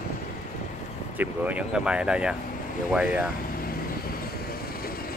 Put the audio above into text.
Chiêm ngưỡng những cây mai ở đây nha. Giờ quay.